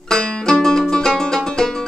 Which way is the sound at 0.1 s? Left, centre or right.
Centre.